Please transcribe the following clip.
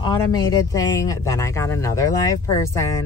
Automated thing. Then I got another live person.